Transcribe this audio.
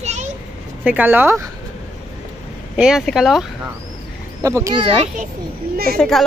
¿Hace calor? ¿Eh? ¿Hace calor? No. No poquillo, ¿eh? Hace calor.